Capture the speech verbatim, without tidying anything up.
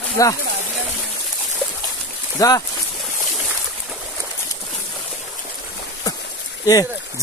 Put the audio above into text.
जा जा। ए।